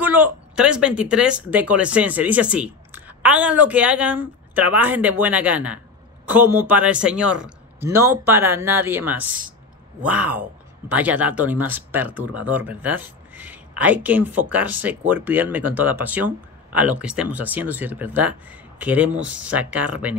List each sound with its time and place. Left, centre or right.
0.0 s speech: centre